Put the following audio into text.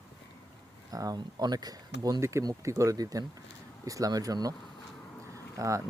অনেক বন্দিকে মুক্তি করে দিতেন ইসলামের জন্য।